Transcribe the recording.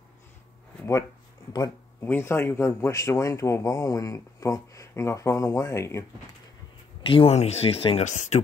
What? But we thought you got wished away into a ball and got thrown away. Do you honestly think a stupid